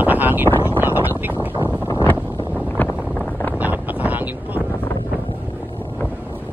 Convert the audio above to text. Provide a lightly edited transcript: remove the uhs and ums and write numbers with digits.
Napakahangin po mga kabaltik. Napakahangin po.